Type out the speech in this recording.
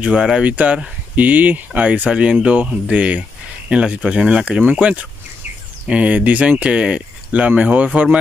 Ayudar a evitar y a ir saliendo de en la situación en la que yo me encuentro. Dicen que la mejor forma